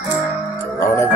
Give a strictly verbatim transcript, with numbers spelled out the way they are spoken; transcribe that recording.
Coronavirus.